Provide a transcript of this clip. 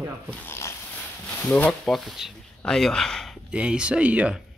Meu Rock Pocket. Aí, ó. É isso aí, ó.